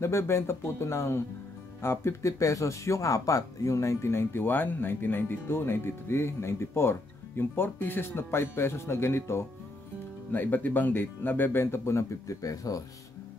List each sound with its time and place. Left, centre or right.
0.0 s speech: left
10.3 s speech: left